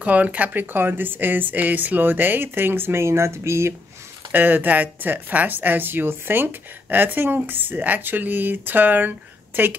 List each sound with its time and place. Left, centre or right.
0.0 s speech: right
4.3 s speech: right